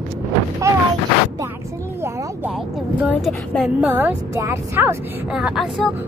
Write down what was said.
Hey guys, back to Liana, and we're going to my mom's dad's house. And I also